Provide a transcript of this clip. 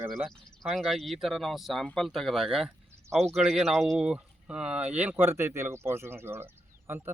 ಆಗೋದಿಲ್ಲ. ಹಾಗಾಗಿ ಈ ಥರ ನಾವು ಸ್ಯಾಂಪಲ್ ತೆಗೆದಾಗ ಅವುಗಳಿಗೆ ನಾವು ಏನು ಕೊರತೆ ಐತಿ ಇಲ್ಲ ಪೋಷಕಾಂಶಗಳು ಅಂತ.